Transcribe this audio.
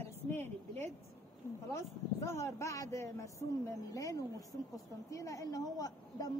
رسمية للبلاد. خلاص، ظهر بعد مرسوم ميلانو ومرسوم قسطنطينة ان هو.